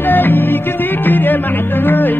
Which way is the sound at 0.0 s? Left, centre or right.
Left.